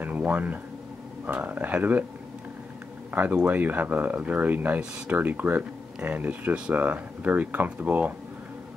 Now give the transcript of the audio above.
And one ahead of it. Either way, you have a very nice sturdy grip, and it's just a very comfortable.